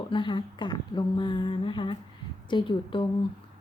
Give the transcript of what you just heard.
นะคะ กะลงมานะคะ จะอยู่ตรง